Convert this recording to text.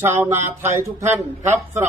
ชาวนาไทยทุกท่านครับสำหรับ